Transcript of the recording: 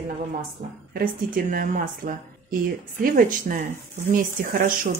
Масла. Растительное масло и сливочное вместе хорошо.